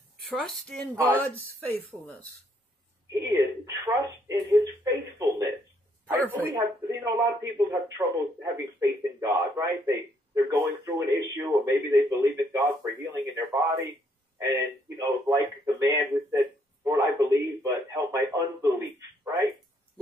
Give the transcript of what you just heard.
Trust in God's faithfulness. He is trust in his faithfulness. Perfect. We have, you know, a lot of people have trouble having faith in God, right? They're going through an issue, or maybe they believe in God for healing in their body. And, you know, like the man who said, Lord, I believe, but help my unbelief, right?